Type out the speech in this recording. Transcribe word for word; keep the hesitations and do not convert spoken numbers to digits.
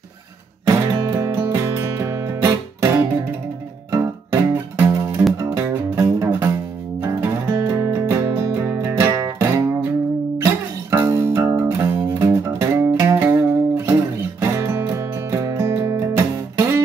(no speech)